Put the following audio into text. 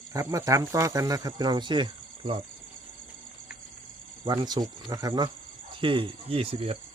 ครับมาตามต่อกันนะครับพี่น้องที่รอบ วันศุกร์นะครับเนาะที่ 21